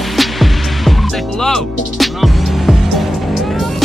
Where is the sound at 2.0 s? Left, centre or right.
Centre.